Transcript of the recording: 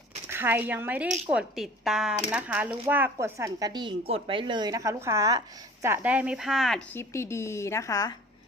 ใครยังไม่ได้กดติดตามนะคะ หรือว่ากดสั่นกระดิ่งกดไว้เลยนะคะ ลูกค้าจะได้ไม่พลาดคลิปดีๆนะคะ